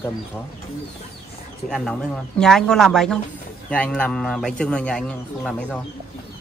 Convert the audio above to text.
Cầm khó. Chỉ ăn nóng mới ngon. Nhà anh có làm bánh không? Nhà anh làm bánh chưng rồi, nhà anh không làm bánh giò.